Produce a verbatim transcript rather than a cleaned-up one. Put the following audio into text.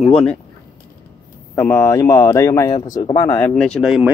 Luôn đấy. Tầm nhưng mà ở đây hôm nay thật sự các bác là em lên trên đây mấy.